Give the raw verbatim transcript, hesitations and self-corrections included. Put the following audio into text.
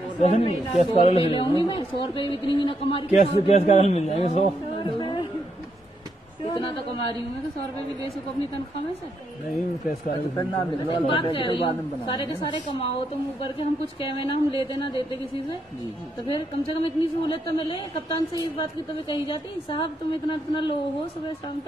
पैसे नहीं, कैश कार्यालय से सौ रुपये सौ रुपये इतनी भी ना कमा रही। कैश कैश कार्यालय मिल जाएंगे सौ। इतना तो कमा रही हूँ मैं तो सौ रुपये भी दे सकूँ अपनी तनख्वाह में से। नहीं, कैश कार्यालय नाम लिख लो, बात कह रही हूँ, सारे के सारे कमाओ तुम ऊपर के, हम कुछ कहवे ना, हम लेते ना देते किसी से, तो फिर कम से कम इतनी सहूलियत तो मिले। कप्तान से इस बात की तो भी कही जाती, साहब तुम इतना इतना लो हो सुबह शाम तक।